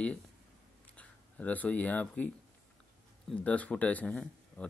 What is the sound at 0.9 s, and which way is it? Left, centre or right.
Speech, left.